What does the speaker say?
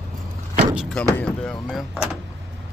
But you come in down there.